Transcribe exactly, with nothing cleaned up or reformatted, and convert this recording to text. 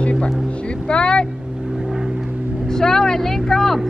Super, super. Zo, en linkerhand.